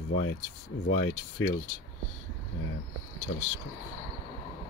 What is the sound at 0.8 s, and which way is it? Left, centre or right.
Speech, left.